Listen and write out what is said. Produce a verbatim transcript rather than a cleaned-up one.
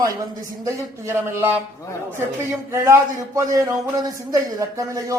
வந்து சிந்தையில் துயரமெல்லாம் செப்பியும் கேளாதிருப்பதேனோ உனது சிந்தையில் இரக்கமில்லையோ.